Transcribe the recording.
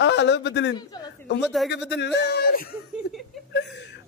Lama bedelin, ummadda ha iga bedelin.